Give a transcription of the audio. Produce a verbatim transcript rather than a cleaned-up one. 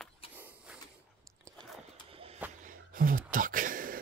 Вот так.